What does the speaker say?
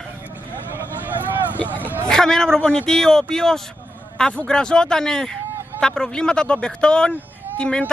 Είχαμε ένα προπονητή ο οποίος αφουγκραζότανε τα προβλήματα των παιχτών, τη